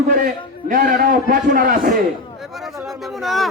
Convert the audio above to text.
করে নেওয়ার একটা অভ্যাস ওনার আছে।